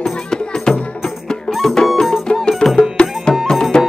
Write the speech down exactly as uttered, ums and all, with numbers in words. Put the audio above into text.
(no speech)